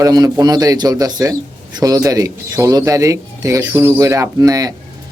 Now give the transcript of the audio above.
মানে 15 তারিখ চলতেছে, 16 তারিখ, 16 তারিখ থেকে শুরু করে আপনি।